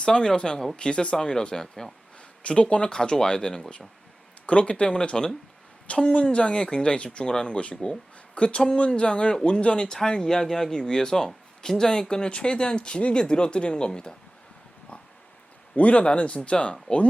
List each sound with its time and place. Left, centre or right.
0.0 s speech: left
2.4 s speech: left
2.9 s speech: left
5.9 s speech: left
6.2 s speech: left
10.2 s speech: centre
12.0 s speech: left
15.7 s speech: left